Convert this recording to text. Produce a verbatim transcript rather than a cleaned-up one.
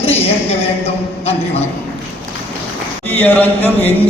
ஏற்க வேண்டும். நன்றி, வணக்கம். அரங்கம் எங்க.